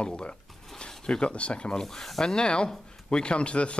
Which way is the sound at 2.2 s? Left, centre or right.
Left.